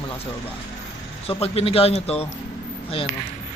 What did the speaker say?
Malakas sa baba. So pag piniga nyo to, ayan o.